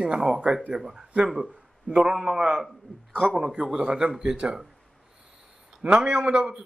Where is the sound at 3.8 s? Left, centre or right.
Right.